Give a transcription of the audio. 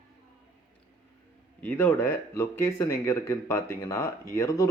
இதோட லொக்கேஷன் எங்கே இருக்குன்னு பார்த்தீங்கன்னா, எருதூர்.